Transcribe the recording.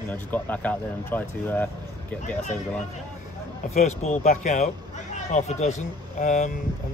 Just got back out there and tried to get us over the line. And first ball back out, half a dozen, and